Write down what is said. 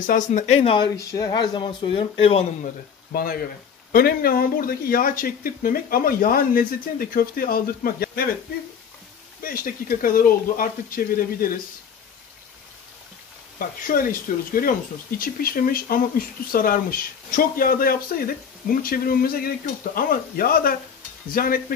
Esasında en ağır işçiler, her zaman söylüyorum, ev hanımları bana göre. Önemli olan buradaki yağ çektirtmemek ama yağın lezzetini de köfteye aldırtmak. Evet, bir 5 dakika kadar oldu, artık çevirebiliriz. Bak şöyle istiyoruz, görüyor musunuz? İçi pişmemiş ama üstü sararmış. Çok yağda yapsaydık bunu çevirmemize gerek yoktu. Ama yağ da ziyan etmek